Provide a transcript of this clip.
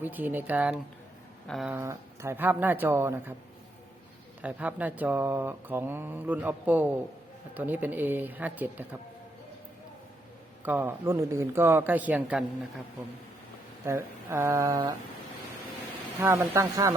วิธีในการ ถ่ายภาพหน้าจอนะครับ ถ่ายภาพหน้าจอของรุ่น oppo ตัวนี้เป็น A57 นะครับ ก็รุ่นอื่นๆก็ใกล้เคียงกันนะครับผม แต่ ถ้ามันตั้งค่า